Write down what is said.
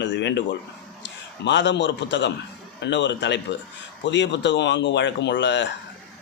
எனது வேண்டுகோள். மாதம் ஒரு புத்தகம் என்ன ஒரு தலைப்பு. புதிய புத்தகம் வாங்கும் வழக்கம் உள்ள.